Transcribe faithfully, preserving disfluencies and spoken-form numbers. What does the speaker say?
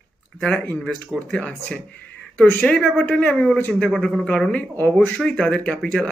তারা ইনভেস্ট করতে আসছে। তো সেই ব্যাপারটা নিয়ে আমি বলবো চিন্তা করার কোনো কারণ নেই। অবশ্যই তাদের ক্যাপিটাল।